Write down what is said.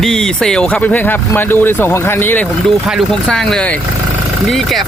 ดีเซลครับเพื่อนๆครับ มาดูในส่วนของคันนี้เลยผมดูพาดูโครงสร้างเลย มีแกะ